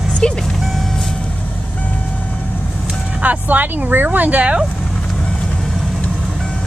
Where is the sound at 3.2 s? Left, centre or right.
Right.